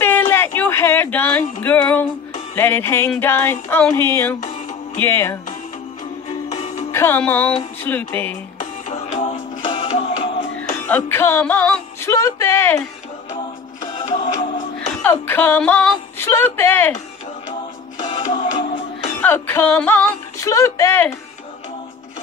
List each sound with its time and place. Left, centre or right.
0.0 s a sound: centre
2.5 s speech: centre
6.9 s speech: centre
8.8 s music: left
10.9 s speech: centre
13.9 s music: centre
15.0 s speech: centre
18.3 s music: centre
19.2 s speech: centre